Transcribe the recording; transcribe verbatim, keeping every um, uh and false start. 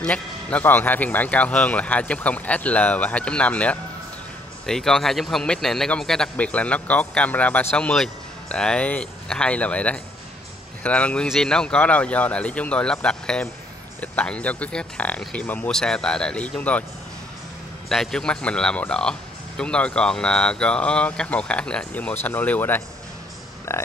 Nhất. Nó còn hai phiên bản cao hơn là hai chấm không ét lờ và hai chấm năm nữa. Thì con hai chấm không mix này nó có một cái đặc biệt là nó có camera ba sáu mươi. Đấy, hay là vậy đấy. Thật ra là nguyên zin nó không có đâu, do đại lý chúng tôi lắp đặt thêm để tặng cho quý khách hàng khi mà mua xe tại đại lý chúng tôi. Đây, trước mắt mình là màu đỏ. Chúng tôi còn à, có các màu khác nữa như màu xanh ô liu ở đây. Đấy.